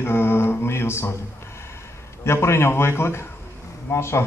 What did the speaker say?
Моїй особі. Я прийняв виклик. Наша